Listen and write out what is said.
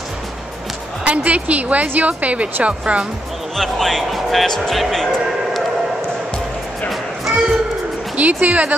And Dickie, where's your favorite chop from? On the left wing, on the pass from JP. You two are the